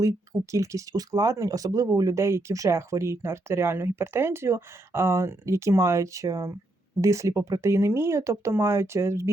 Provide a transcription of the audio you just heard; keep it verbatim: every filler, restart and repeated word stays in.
Велику кількість ускладнень, особливо у людей, які вже хворіють на артеріальну гіпертензію, які мають дисліпопротеїнемію, тобто мають.